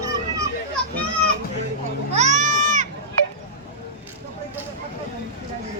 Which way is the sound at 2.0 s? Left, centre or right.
Right.